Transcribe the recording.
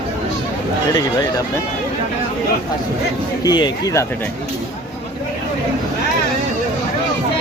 এটা কি ভাই, এটা আপনার কি কি জাত এটা?